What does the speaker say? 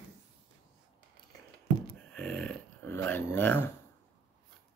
عندنا.